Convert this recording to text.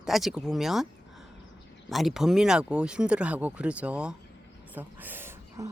따지고 보면 많이 번민하고 힘들어하고 그러죠. 그래서.